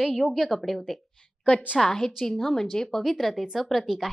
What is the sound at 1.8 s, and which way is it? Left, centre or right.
A child's voice, centre.